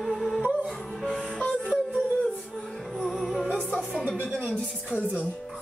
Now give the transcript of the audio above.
Oh, I can't believe. Let's start from the beginning. This is crazy.